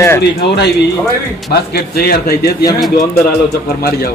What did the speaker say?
પૂરી ખવડાવી, બાસ્કેટ તૈયાર થઈ જાય ત્યાં કીધું અંદર હાલો ચક્કર મારી જાવ.